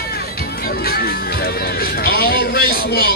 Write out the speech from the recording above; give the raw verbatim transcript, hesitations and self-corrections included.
That's sweet. You have it on the time. All race walk.